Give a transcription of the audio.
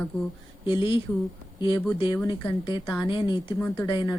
Elihu యోబు దేవుని కంటే తానే నీతిమంతుడైన.